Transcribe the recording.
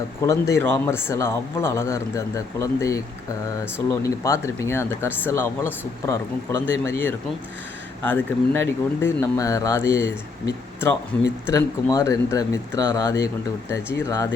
குழந்தை ராமர் சிலை அவ்வளோ அழகாக இருந்து அந்த குழந்தை சொல்லுவோம், நீங்கள் பார்த்துருப்பீங்க. அந்த கற்சிலை அவ்வளோ சூப்பராக இருக்கும், குழந்தை மாதிரியே இருக்கும். அதுக்கு முன்னாடி கொண்டு நம்ம ராதையை மித்ரன் குமார் என்ற மித்ரா ராதையை கொண்டு விட்டாச்சு. ராதை.